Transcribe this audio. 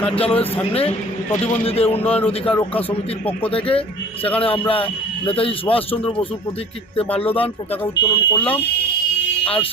কার্যালয়ের সামনে প্রতিবন্ধীদের উন্নয়ন অধিকার রক্ষা সমিতির পক্ষ থেকে সেখানে আমরা নেতাজি সুভাষচন্দ্র বসুর প্রতিকৃতিতে মাল্যদান, পতাকা উত্তোলন করলাম। আর।